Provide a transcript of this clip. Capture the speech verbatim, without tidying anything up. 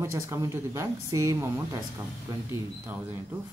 Much has come into the bank? Same amount has come, twenty thousand into.